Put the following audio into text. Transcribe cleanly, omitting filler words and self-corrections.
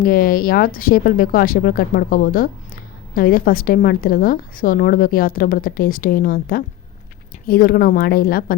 ನಿಮಗೆ ಯಾವ ಶೇಪಲ್ಲಿ ಬೇಕೋ ಆ ಶೇಪಲ್ಲಿ ಕಟ್ ಮಾಡ್ಕೋಬೋದು. ನಾವು ಇದೇ ಫಸ್ಟ್ ಟೈಮ್ ಮಾಡ್ತಿರೋದು. ಸೊ ನೋಡಬೇಕು ಯಾವ ಥರ ಬರುತ್ತೆ ಟೇಸ್ಟ್ ಏನು ಅಂತ. ಇದುವರೆಗೂ ನಾವು ಮಾಡೇ ಇಲ್ಲ.